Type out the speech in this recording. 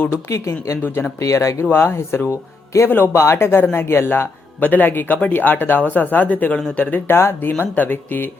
Dubki king ಎಂದು ಜನಪ್ರಿಯರಾಗಿರುವ ಹೆಸರು. ಕೇವಲ ಒಬ್ಬ ಆಟಗಾರನಾಗಿ ಅಲ್ಲ, ಬದಲಾಗಿ ಕಬಡ್ಡಿ ಆಟದ ಹೊಸ ಸಾಧ್ಯತೆಗಳನ್ನು ತೆರೆದಿಟ್ಟ ಧೀಮಂತ ವ್ಯಕ್ತಿ.